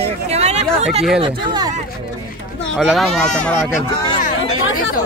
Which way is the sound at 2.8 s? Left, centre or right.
Centre.